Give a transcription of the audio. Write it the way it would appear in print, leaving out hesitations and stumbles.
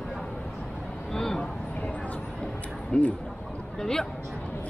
Jadi.